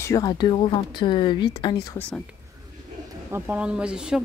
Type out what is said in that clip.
À 2,28 €, 1,5 litre. En parlant de moisissure,